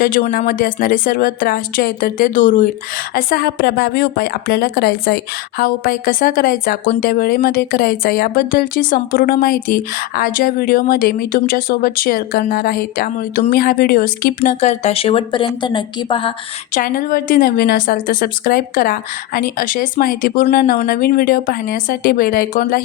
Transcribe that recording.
जीवनामध्ये असणारे सर्व त्रास जे आहेत तर ते दूर होईल. असा हा प्रभावी उपाय आपल्याला करायचा आहे. हा उपाय कसा करायचा, कोणत्या वेळेमध्ये करायचा याबद्दलची संपूर्ण माहिती आज या व्हिडिओमध्ये मी तुमच्यासोबत शेअर करणार आहे. त्यामुळे तुम्ही हा व्हिडिओ स्किप न करता शेवटपर्यंत नक्की पहा. चॅनलवरती नवीन असाल तर सबस्क्राईब करा आणि असेच माहितीपूर्ण नवनवीन व्हिडिओ पाहण्यासाठी बेल आयकॉनला.